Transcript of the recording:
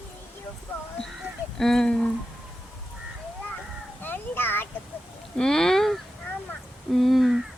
ம். ம். ம்.